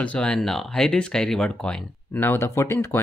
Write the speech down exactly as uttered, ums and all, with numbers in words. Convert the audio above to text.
Also an uh, high risk high reward coin. Now the fourteenth coin.